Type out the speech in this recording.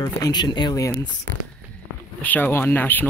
Of Ancient Aliens, the show on National.